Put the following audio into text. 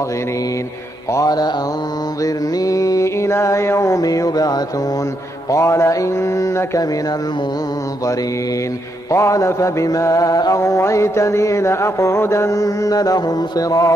الصاغرين. قال أنظرني إلى يوم يبعثون. قال إنك من المنظرين. قال فبما أغويتني لأقعدن لهم صراطك.